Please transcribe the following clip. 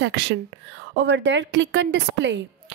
Section. Over there, click on display.